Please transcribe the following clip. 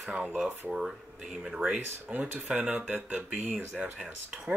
Found love for the human race, only to find out that the beings that has